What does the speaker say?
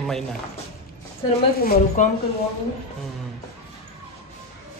महीना। सर, मैं भी मारो काम करवाऊँ।